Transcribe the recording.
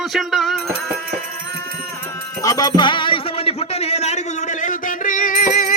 చూసిండు. అబ్బబ్బా, ఇసవంటి పుట్టని ఏనాడికి చూడలేదు తండ్రి.